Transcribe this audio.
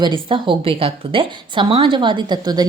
ವಿವರಿಸ್ತಾ ಹೋಗಬೇಕಾಗ್ತದೆ. ಸಮಾಜವಾದಿ ತತ್ವದಲ್ಲಿ.